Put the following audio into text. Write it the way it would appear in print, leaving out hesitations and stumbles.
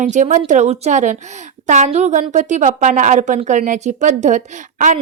म्हणजे मंत्र उच्चारण, तांदूळ गणपती बाप्पांना अर्पण करण्याची पद्धत. आणि